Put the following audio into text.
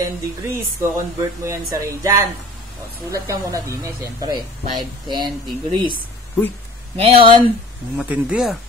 Degrees. Ko-convert mo yan sa radian. O, sulat ka muna din eh, syempre. 510 degrees. Uy. Ngayon, Matindi ah.